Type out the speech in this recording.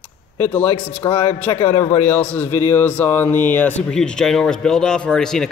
Hit the like, subscribe, check out everybody else's videos on the super huge ginormous build-off. I've already seen a